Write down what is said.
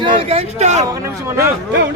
ఒక నిమిషం అన్నా.